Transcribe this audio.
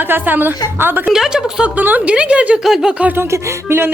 Hakan sen bunu al bakın, gel çabuk saklanalım. Gene gelecek galiba karton ket. Mila.